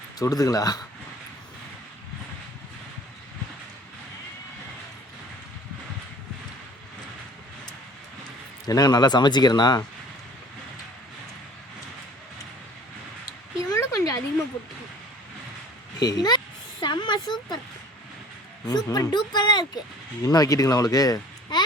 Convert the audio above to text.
சுடுதுங்களா? என்னங்க நல்லா சமைச்சிக்கிறேண்ணா? இது மட்டும் கொஞ்சம் அதிகமாக போட்டுக்கணும். ஏய். செம்ம சூப்பர் சூப்பர் டூப்பராக இருக்கு. என்ன வைக்கிட்டுங்களா உங்களுக்கு?